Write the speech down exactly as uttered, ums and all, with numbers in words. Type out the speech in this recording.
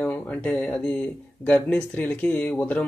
అంటే అది గర్భిణీ స్త్రీలకి ఉదరం.